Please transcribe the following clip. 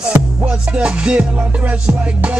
What's the deal? I'm fresh like.